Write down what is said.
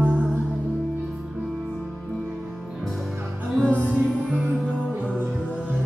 I will see your